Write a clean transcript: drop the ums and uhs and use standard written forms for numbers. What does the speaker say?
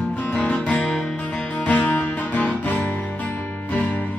(no speech)